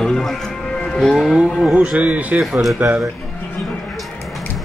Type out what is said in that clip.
وهو شايفه لطارق.